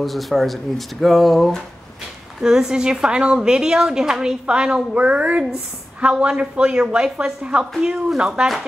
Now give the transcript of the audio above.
As far as it needs to go. So this is your final video. Do you have any final words? How wonderful your wife was to help you and all that.